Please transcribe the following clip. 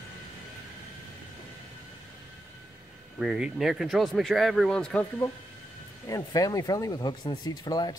Rear heat and air controls to make sure everyone's comfortable. And family friendly with hooks in the seats for the latch.